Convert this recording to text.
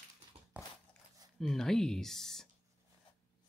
Nice.